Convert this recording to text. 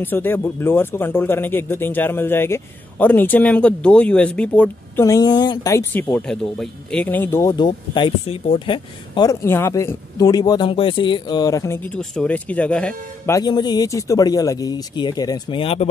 होते हैं ब्लोअर्स को कंट्रोल करने के, 1 2 3 4 मिल जाएंगे। और नीचे में हमको दो USB port तो नहीं है, टाइप सी पोर्ट है दो भाई, एक नहीं दो, दो टाइप सी पोर्ट है। और यहाँ पे थोड़ी बहुत हमको ऐसे रखने की जो स्टोरेज की जगह है। बाकी मुझे ये चीज़ तो बढ़िया लगी इसकी है कैरेंस में। यहाँ पे।